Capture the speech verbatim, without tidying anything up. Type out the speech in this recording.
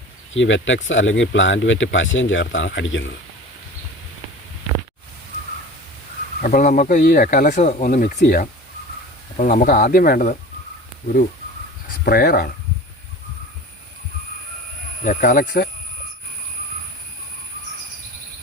ഈ വെറ്റക്സ് അല്ലെങ്കിൽ plant wet പശയും ചേർത്താണ് അടിക്കുന്നത്. അപ്പോൾ നമുക്ക് ഈ എക്കാലക്സ് ഒന്ന് മിക്സ് ചെയ്യാം. അപ്പോൾ നമുക്ക് ആദ്യം വേണ്ടത് ഒരു സ്പ്രെയറാണ്. എക്കാലക്സ്.